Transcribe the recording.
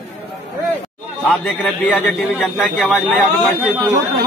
आप देख रहे हैं BRJ TV जनता की आवाज में आज उपस्थित हूँ।